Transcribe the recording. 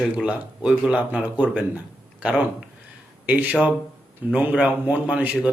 ওইগুলা আপনারা করবেন না। কারণ এইসব নোংরা মন মানসিকতা।